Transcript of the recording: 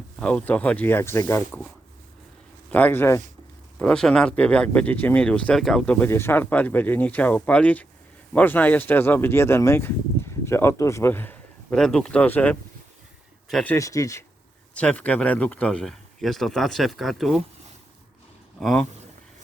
Auto chodzi jak w zegarku. Także proszę najpierw, jak będziecie mieli usterkę, auto będzie szarpać, będzie nie chciało palić. Można jeszcze zrobić jeden myk, że otóż w reduktorze przeczyścić cewkę w reduktorze. Jest to ta cewka tu. O.